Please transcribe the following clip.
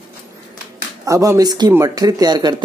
अब हम इसकी मठरी तैयार करते।